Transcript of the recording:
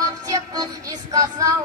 Аптеку и сказал.